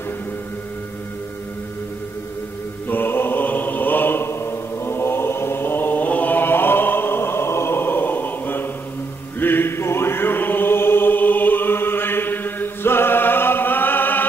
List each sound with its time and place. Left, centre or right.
2.9 s mantra: left
9.4 s chant: left